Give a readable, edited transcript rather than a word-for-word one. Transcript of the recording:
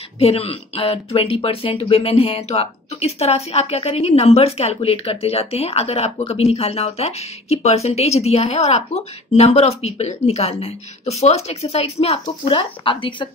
फिर 20% वुमेन हैं, तो इस तरह से आप क्या करेंगे, नंबर्स कैलकुलेट करते जाते हैं। अगर आपको कभी निकालना होता है कि परसेंटेज दिया है और आपको number of people निकालना है, तो फर्स्ट एक्सरसाइज में आपको पूरा आप देख सकते।